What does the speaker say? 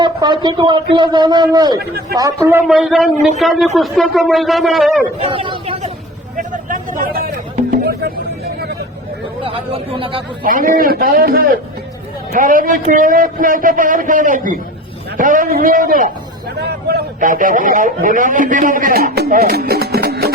पाकिट वाटलं जाणार नाही. आपलं मैदान निकाली कुस्तीचं मैदान आहे. आणि बाळासाहेब, ठराविक वेळेत नाही तर बाहेर काढायची. ठराविक वेळ द्या. तात्या, गुन्हा द्या. हा.